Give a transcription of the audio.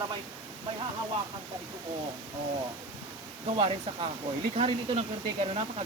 May hahawakan ka ito, oh. Oh. Gawa rin sa kahoy. Likha rin ito ng caretaker na napaka